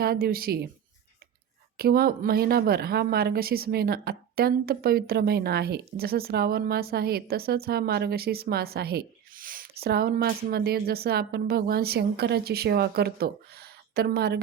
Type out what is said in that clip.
ह्या दिवशी किंवा महिनाभर हा मार्गशीर्ष महिना अत्यंत पवित्र महिना आहे. जसं श्रावण मास आहे तसंच हा मार्गशीर्ष मास आहे. श्रावण मासमध्ये जसं आपण भगवान शंकराची सेवा करतो, तर मार्ग.